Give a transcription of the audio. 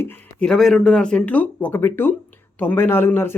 22.5 సెంట్లు ఒక బిట్టు, 94.5.